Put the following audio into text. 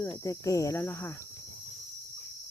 แต่แก่แล้วล่ะค่ะ